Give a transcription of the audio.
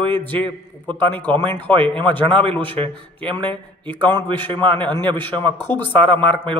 જે પોતાની કોમેન્ટ હોય એમાં જણાવેલું છે કે એમણે એકાઉન્ટ વિષયમાં અને અન્ય વિષયોમાં ખૂબ સારા માર્ક મેળવ્યા.